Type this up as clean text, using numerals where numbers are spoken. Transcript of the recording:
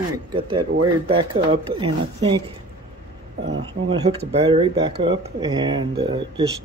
Alright, got that wired back up, and I think I'm going to hook the battery back up and just